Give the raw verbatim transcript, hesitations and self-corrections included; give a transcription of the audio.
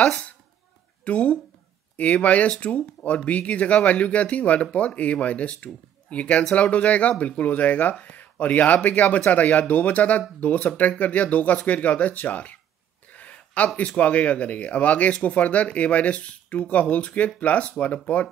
Plus two a minus two और B की जगह वैल्यू क्या थी one upon a minus two. ये कैंसिल आउट हो जाएगा, बिल्कुल हो जाएगा। और यहाँ पे क्या बचा था, यहाँ दो बचा था, दो सब्ट्रैक्ट कर दिया, दो का स्क्वायर क्या होता है चार। अब इसको आगे क्या करेंगे, अब आगे इसको फर्दर ए माइनस टू का whole square plus one upon.